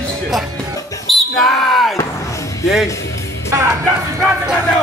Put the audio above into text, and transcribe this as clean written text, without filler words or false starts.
Nice! Pięknie. Pracuj, pracuj, Mateusz!